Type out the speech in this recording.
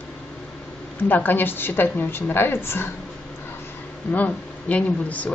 Да, конечно, считать мне очень нравится, но я не буду сегодня.